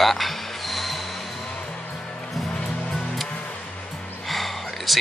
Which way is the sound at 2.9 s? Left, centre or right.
Centre.